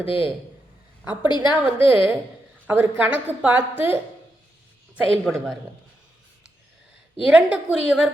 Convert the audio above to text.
அப்படி தான் வந்து அவர் கணக்கு பார்த்து செயல்படுவாருங்க. இரண்டுக்குரியவர்.